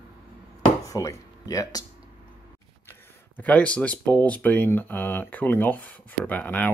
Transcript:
Fully yet. Okay, so this ball's been cooling off for about an hour.